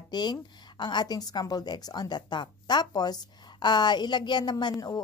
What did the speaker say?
Ang ating scrambled eggs on the top. Tapos, ilagyan naman.